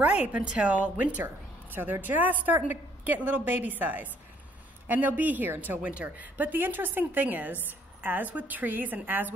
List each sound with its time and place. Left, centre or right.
0.0 s speech: centre
1.2 s a woman's voice: right